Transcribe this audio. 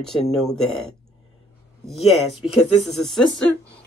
To know that. Yes, because this is a sister.